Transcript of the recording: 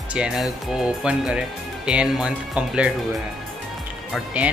Channel को open करें 10 month complete हुए हैं और 10।